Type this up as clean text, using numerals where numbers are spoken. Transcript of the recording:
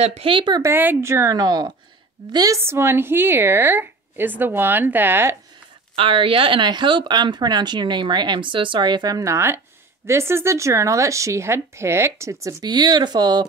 The paper bag journal. This one here is the one that Aryah, and I hope I'm pronouncing your name right. I'm so sorry if I'm not. This is the journal that she had picked. It's a beautiful